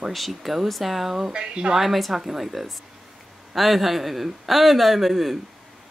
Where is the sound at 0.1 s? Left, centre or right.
Centre.